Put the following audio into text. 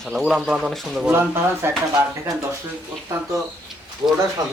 মাশাআল্লাহ, উলান পালান অনেক সুন্দর। উলান পালান চারটা বার দেখান দর্শক, অত্যন্ত গরুটা।